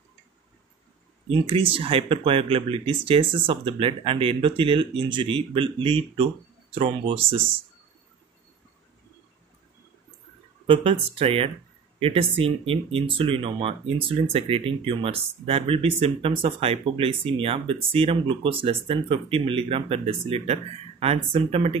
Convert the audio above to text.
Increased hypercoagulability, stasis of the blood and endothelial injury will lead to thrombosis. Whipple's triad, it is seen in insulinoma, insulin secreting tumors. There will be symptoms of hypoglycemia with serum glucose less than 50 mg per deciliter and symptomatic